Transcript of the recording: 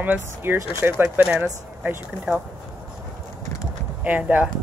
Mama's ears are shaped like bananas, as you can tell. And